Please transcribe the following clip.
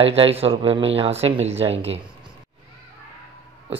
250-250 रुपये में यहाँ से मिल जाएंगे।